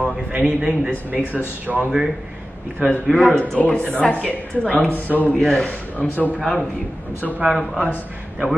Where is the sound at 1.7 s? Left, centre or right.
Centre.